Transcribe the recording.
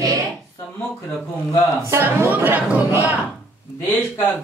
सम्मुख रखूंगा। देश का।